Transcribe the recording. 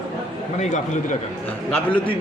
মানে এই গাফিলতিটা কেন? গাফিলতি।